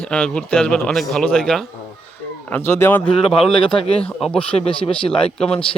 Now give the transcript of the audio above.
ঘুরতে আসবেন, অনেক ভালো জায়গা। আর যদি আমার ভিডিওটা ভালো লেগে থাকে অবশ্যই বেশি বেশি লাইক, কমেন্ট।